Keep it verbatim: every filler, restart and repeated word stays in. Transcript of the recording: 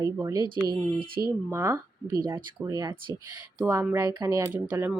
বলে যে এর নিচেই মা বিরাজ করে আছে। তো আমরা এখানে আজমতলা।